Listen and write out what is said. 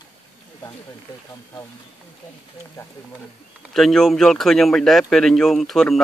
បានឃើញទេធំធំចាស់ពីមុន។ ចុះញោមយល់ឃើញយ៉ាងម៉េចដែរពេលដែលញោមធ្វើដំណើរ?